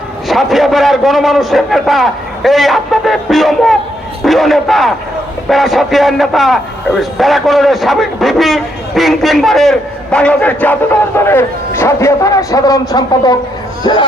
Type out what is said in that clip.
সাথিয়া বেড়ার গণমানুষের নেতা, এই আপনাদের প্রিয় মুখ, প্রিয় নেতা, বেড়া সাথিয়ার নেতা, বেড়া কলেজের সাবেক ভিপি, তিনবারের বাংলাদেশ জাতীয়তাবাদী দলের সাথিয়া থানার সাধারণ সম্পাদক, জেলা।